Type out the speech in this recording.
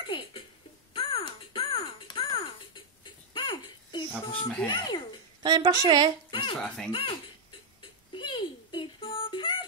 I'll brush my hair. And then brush your hair. That's what I think. P is for.